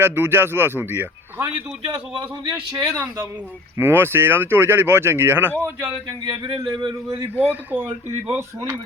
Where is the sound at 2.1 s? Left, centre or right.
Right.